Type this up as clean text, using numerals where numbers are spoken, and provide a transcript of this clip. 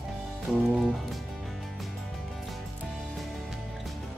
तो।